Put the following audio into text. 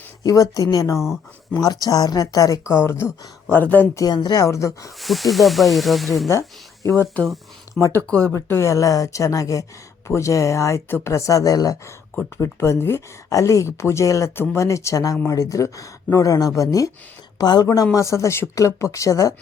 ಇವತ್ತಿನ್ನೇನು March 6ನೇ ತಾರೀಕು ಅವ್ರದ್ದು ವರ್ಧಂತಿ, ಅಂದರೆ ಅವ್ರದ್ದು ಹುಟ್ಟಿದಬ್ಬ ಇರೋದ್ರಿಂದ ಇವತ್ತು ಮಠಕ್ಕೆ ಹೋಗ್ಬಿಟ್ಟು ಎಲ್ಲ ಚೆನ್ನಾಗಿ ಪೂಜೆ ಆಯಿತು, ಪ್ರಸಾದ ಎಲ್ಲ ಕೊಟ್ಬಿಟ್ಟು ಬಂದ್ವಿ. ಅಲ್ಲಿ ಈಗ ಪೂಜೆ ಎಲ್ಲ ತುಂಬಾ ಚೆನ್ನಾಗಿ ಮಾಡಿದರು, ನೋಡೋಣ ಬನ್ನಿ. ಫಾಲ್ಗುಣ ಮಾಸದ ಶುಕ್ಲ ಪಕ್ಷದ.